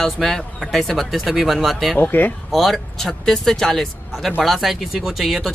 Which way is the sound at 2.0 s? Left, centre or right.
Left.